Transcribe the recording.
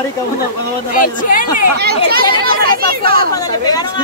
El chele no se pasó cuando le pegaron.